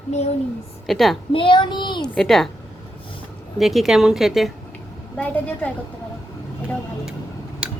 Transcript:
Mayonnaise. এটা? Mayonnaise. এটা দেখি কেমন খেতে। বা এটা দিয়েও ট্রাই করতে পারো, এটাও ভালো।